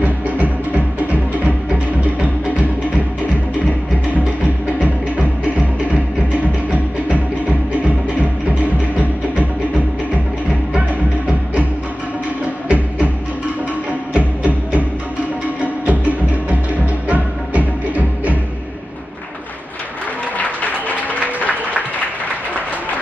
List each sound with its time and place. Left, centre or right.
0.0 s music: right
14.1 s music: right
21.1 s applause: left